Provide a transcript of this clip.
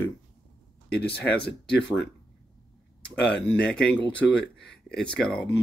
It just has a different neck angle to it. It's got a